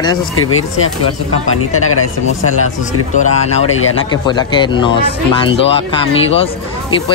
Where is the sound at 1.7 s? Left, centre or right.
Left.